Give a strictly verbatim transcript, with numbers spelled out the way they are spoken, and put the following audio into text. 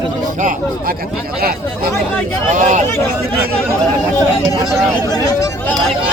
আঠাশশো, আকা তিন হাজার।